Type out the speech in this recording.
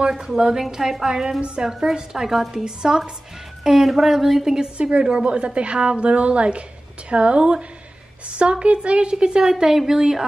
More clothing type items. So first I got these socks, and what I really think is super adorable is that they have little like toe sockets, I guess you could say. Like they really